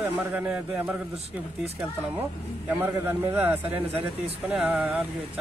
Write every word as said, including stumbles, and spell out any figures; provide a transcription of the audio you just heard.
MR గారిని MR గారి దృష్టికి ఇప్పుడు తీసుకెళ్తున్నాము. ఎంఆర్ గారు దాని మీద సరైన చర్య తీసుకుని.